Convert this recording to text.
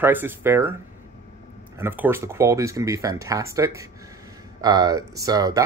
Price is fair. And of course, the quality is going to be fantastic. So